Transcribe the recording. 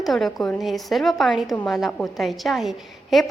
थोडं करून हे सर्व पाणी तुम्हाला ओतायचे आहे. हे.